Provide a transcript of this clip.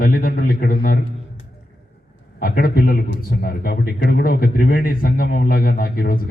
తల్లిదండ్రులు ఇక్కడ ఉన్నారు, అక్కడ పిల్లలు కూర్చున్నారు. కాబట్టి ఇక్కడ కూడా ఒక త్రివేణి సంగమం లాగా నాకు ఈరోజు.